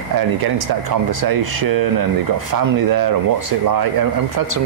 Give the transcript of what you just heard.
And you get into that conversation, and you've got family there, and what's it like? And we've had some